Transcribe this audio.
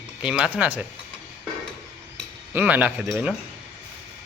કઈ માથના છે, એમાં નાખી દેવાય નો.